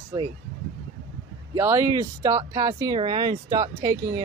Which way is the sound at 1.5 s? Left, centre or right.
Centre.